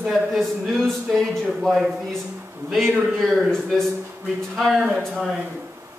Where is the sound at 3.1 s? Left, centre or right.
Centre.